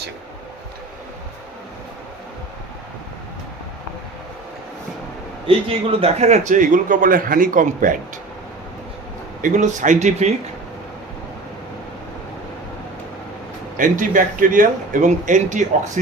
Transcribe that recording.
এই যে এগুলো দেখা যাচ্ছে, এগুলোকে বলে হানিকম প্যাড। এগুলো সাইন্টিফিক, অ্যান্টিব্যাকটেরিয়াল এবং অ্যান্টি।